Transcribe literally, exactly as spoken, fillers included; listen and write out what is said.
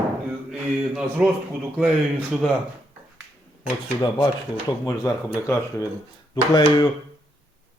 І, і на зростку доклеюю сюди. От сюди, бачите, отак може зверху буде краще видно. Доклеюю.